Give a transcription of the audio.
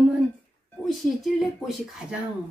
꽃이 찔레꽃이 가장